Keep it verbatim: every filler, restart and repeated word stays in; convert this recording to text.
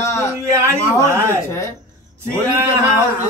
बिहारी माहौल जे छै, होली के माहौल।